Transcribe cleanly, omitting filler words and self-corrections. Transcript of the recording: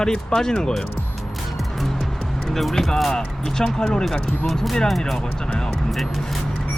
살이 빠지는 거예요. 근데 우리가 2000칼로리가 기본 소비량이라고 했잖아요. 근데